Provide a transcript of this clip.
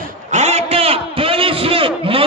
ఆ యొక్క పోలీసులు.